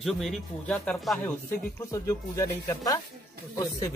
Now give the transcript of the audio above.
जो मेरी पूजा करता है उससे भी खुश और जो पूजा नहीं करता उससे भी।